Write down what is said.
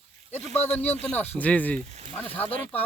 একটু বাজার নিয়ন্ত্রণে আসুক। জি জি। মানে সাধারণ।